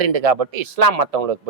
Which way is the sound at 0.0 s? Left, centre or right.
Right.